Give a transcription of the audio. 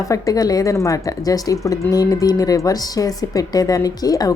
పర్ఫెక్ట్గా లేదనమాట. జస్ట్ ఇప్పుడు నేను దీన్ని రివర్స్ చేసి పెట్టేదానికి.